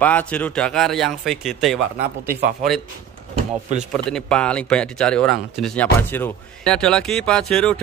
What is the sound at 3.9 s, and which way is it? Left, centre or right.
Speech, centre.